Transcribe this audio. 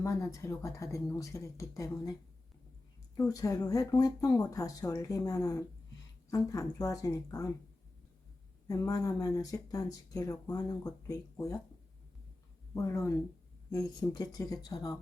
웬만한 재료가 다 냉동실에 있기 때문에 또 재료 해동했던 거 다시 얼리면은 상태 안 좋아지니까 웬만하면은 식단 지키려고 하는 것도 있고요. 물론 이 김치찌개처럼.